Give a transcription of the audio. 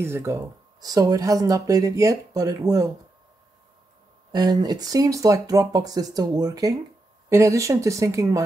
Ago. So it hasn't updated yet, but it will. And it seems like Dropbox is still working. In addition to syncing my